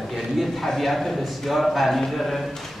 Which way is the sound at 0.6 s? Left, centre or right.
Centre.